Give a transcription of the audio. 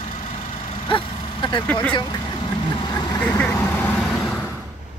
Ale pociąg.